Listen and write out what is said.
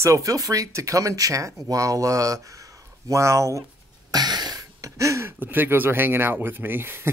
So feel free to come and chat while the Piggos are hanging out with me.